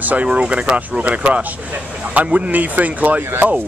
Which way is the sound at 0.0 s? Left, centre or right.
Right.